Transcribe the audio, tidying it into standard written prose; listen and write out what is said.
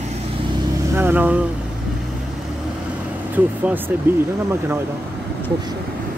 Även de tuffaste bilarna man kan ha idag. Porsche.